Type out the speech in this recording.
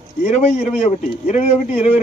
20 21 21 20.